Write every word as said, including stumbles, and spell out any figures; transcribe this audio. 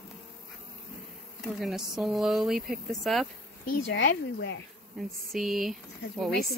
We're gonna slowly pick this up Bees are everywhere. and see what we see.